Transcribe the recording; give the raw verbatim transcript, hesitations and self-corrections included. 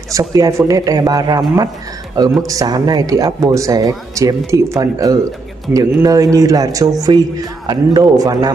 Sau khi iPhone ét e ba ra mắt ở mức giá này thì Apple sẽ chiếm thị phần ở những nơi như là châu Phi, Ấn Độ và Nam.